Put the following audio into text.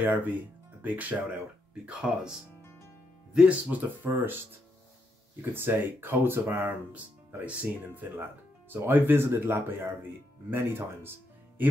Lappajärvi a big shout out because this was the first, you could say, coats of arms that I seen in Finland. So I visited Lappajärvi many times.